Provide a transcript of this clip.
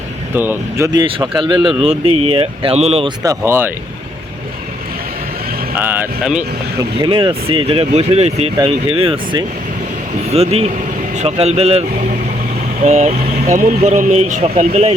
তো যদি এই সকালবেলা রোদে এমন অবস্থা হয়, আর আমি ঘেমে যাচ্ছি, এই জায়গায় বসে রয়েছি, তা আমি ঘেমে যাচ্ছি। যদি সকালবেলার এমন গরম এই সকালবেলায়।